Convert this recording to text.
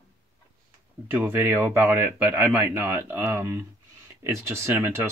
Do a video about it, but I might not. It's just Cinnamon Toast.